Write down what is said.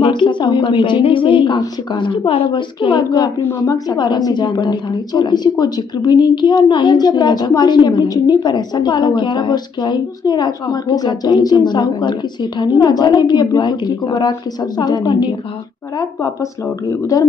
लेकिन साहूकार पहले से ही आंख से काना। उसके 12 वर्ष के बाद वह अपने मामा के बारे में जानता था, तो किसी को जिक्र भी नहीं किया और ना ही। जब राजकुमारी ने अपनी चुन्नी पर ऐसा लिखा हुआ 11 वर्ष की आयु उसने राजकुमार के साथ जाने से साहूकार की सेठानी राजा ने भी अपनी पुत्री को बारात के साथ विदा नहीं किया। कहा। बारात वापस लौट गई। उधर।